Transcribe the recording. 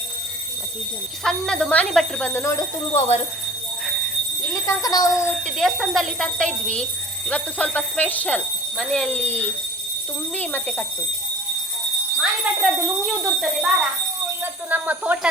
ಮತ್ತೆ ಇದು ಸಣ್ಣದು ಮಾನಿ ಭಟ್ರು ಬಂದು ನೋಡು ತುಂಬುವವರು. ಇಲ್ಲಿ ತನಕ ನಾವು ದೇವಸ್ಥಾನದಲ್ಲಿ ತರ್ತಾ ಇದ್ವಿ. ಇವತ್ತು ಸ್ವಲ್ಪ ಸ್ಪೆಷಲ್, ಮನೆಯಲ್ಲಿ ತುಂಬಿ ಮತ್ತೆ ಕಟ್ಟುದು. ಮಾನಿ ಭಟ್ರದ್ದು ಲುಂಗಿ ಉದುರ್ತದೆ ಬಾರ. ಇವತ್ತು ನಮ್ಮ ತೋಟ.